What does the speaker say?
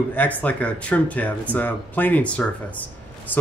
Acts like a trim tab. It's a planing surface.